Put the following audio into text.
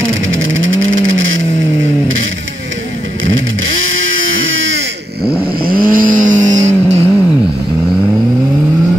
(no speech)